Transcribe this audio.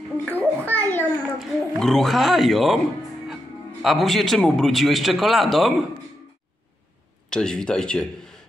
Gruchają. Gruchają? A buzię czym ubrudziłeś? Czekoladą? Cześć, witajcie.